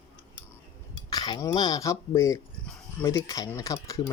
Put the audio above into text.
แข็งมากครับเบรก ไม่ได้แข็งนะครับ คือ